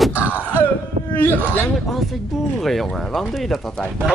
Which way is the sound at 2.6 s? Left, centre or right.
Centre.